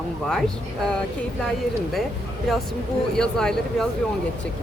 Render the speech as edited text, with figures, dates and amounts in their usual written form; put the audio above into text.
Var. Keyifler yerinde. Biraz şimdi bu yaz ayları biraz yoğun geçecek.